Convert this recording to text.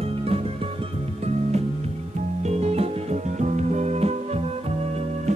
(no speech)